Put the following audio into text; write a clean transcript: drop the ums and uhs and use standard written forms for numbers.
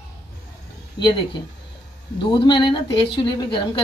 ये देखें, दूध मैंने ना तेज़ चूल्हे पे गर्म कर।